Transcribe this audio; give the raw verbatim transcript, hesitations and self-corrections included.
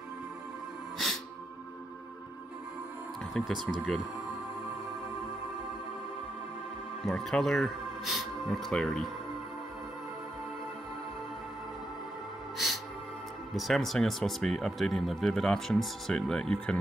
I think this one's a good. More color, more clarity. But Samsung is supposed to be updating the vivid options so that you can